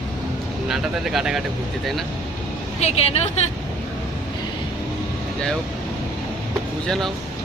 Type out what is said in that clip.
নাটাতে কাটা কাটে ঘুরতে, তাই না? কেন? যাই হোক, বুঝে নাও।